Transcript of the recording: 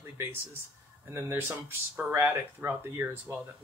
Basis, and then there's some sporadic throughout the year as well that